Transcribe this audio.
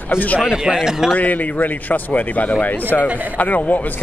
I was trying to play him really, really trustworthy, by the way. So I don't know what was